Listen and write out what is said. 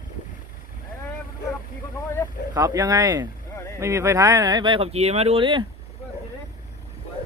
เอ้ยมันขับขี่คนเขาไว้ดิ ขับยังไง ไม่มีไฟท้ายไหนใบขับขี่มาดูดิ เปิดทีนี้